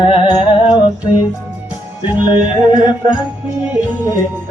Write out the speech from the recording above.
แล้วสิ จึงลืมรักพี่